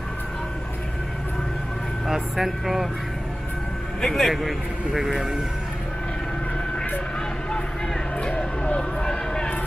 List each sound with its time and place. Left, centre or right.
2.0 s a man's voice: centre
4.0 s a man's voice: centre
8.2 s a sound: centre